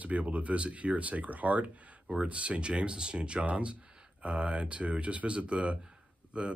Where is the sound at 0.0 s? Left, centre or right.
Right.